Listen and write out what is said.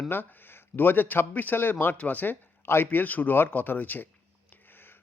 না। 2026 সালের মার্চ মাসে আইপিএল শুরু হওয়ার কথা রয়েছে।